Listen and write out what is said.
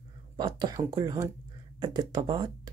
بقطعهم كلهم قد الطبات.